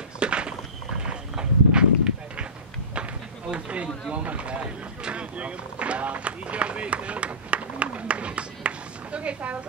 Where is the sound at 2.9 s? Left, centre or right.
Right.